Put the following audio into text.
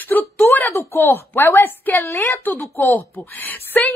Estrutura do corpo, é o esqueleto do corpo. Sem